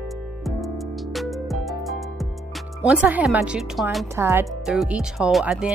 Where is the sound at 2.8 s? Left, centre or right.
Centre.